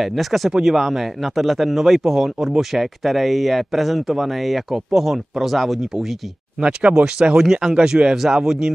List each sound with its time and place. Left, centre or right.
0.0 s speech: centre
0.5 s speech: centre
0.7 s speech: centre
6.6 s speech: right